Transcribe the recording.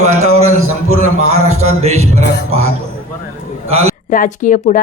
वातावरण संपूर्ण महाराष्ट्रात, देशभरात पाहतो. काल राजकीय पुढारी.